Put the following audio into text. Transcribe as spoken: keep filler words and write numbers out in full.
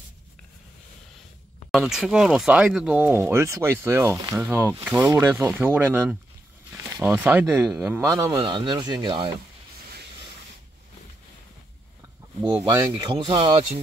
추가로 사이드도 얼 수가 있어요. 그래서 겨울에서 겨울에는 어, 사이드 웬만하면 안 내놓으시는 게 나아요. 뭐 만약에 경사 진.